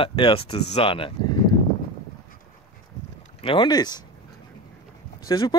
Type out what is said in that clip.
Erste Sahne. Ne Hundis. Ist ja super.